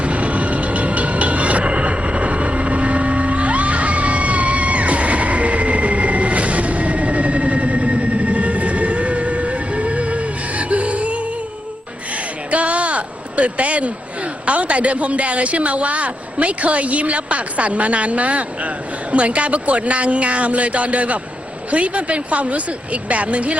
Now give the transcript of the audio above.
ก็ตื่นเต้น เอาตั้งแต่เดินพรมแดงเลยใช่ไหมว่า ไม่เคยยิ้มแล้วปากสั่นมานานมาก เหมือนการประกวดนางงามเลยตอนเดินแบบ เฮ้ยมันเป็นความรู้สึกอีกแบบหนึ่งที่